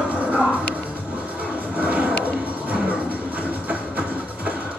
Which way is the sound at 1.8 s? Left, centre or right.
Right.